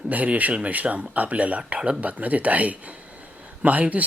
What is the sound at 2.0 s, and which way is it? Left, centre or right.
Speech, right.